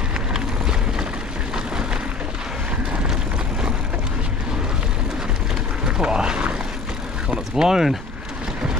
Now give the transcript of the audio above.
Oh, well, it's blown.